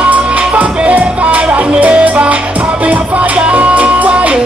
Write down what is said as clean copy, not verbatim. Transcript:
Forever and ever, I'll be a father.